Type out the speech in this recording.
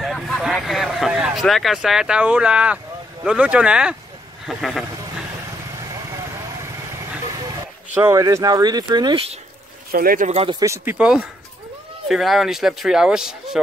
Slacker saya tahu lah. Lo lucu, ne? So it is now really finished. So later we're going to visit people. Vivian and I only slept 3 hours. So.